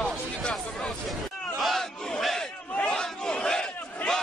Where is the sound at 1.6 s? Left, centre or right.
Centre.